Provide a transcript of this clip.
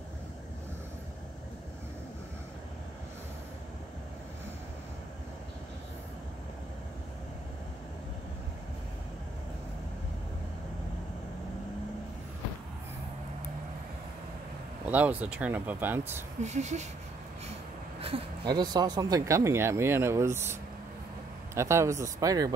Well, that was a turn of events. I just saw something coming at me and I thought it was a spider, but